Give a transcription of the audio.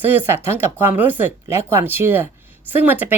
ซื่อสัตย์ทั้งกับความรู้สึกและความเชื่อ ซึ่งมันจะเป็น